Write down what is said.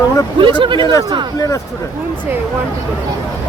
গুলি ছুড়বে কিন্তু মাম্মা। প্লেন আসছে। গুনছে 1 2 করে।